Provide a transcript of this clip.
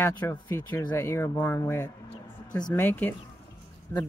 Natural features that you were born with. Just make it the